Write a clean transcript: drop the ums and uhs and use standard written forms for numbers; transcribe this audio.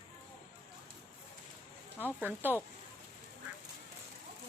เอาฝนตก